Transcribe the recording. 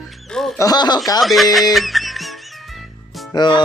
Oh, kabig. Oh.